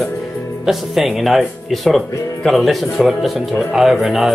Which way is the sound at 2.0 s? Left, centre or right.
Left.